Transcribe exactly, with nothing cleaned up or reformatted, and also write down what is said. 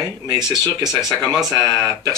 Mais c'est sûr que ça, ça commence à